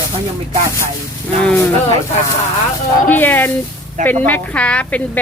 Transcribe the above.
เขายังไม่กล้าถ่าย อืม ถ่ายขา พี่แอนเป็นแม่ค้าเป็น